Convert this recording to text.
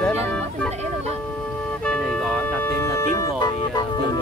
Cái này gọi đặt tên là tiếng gọi.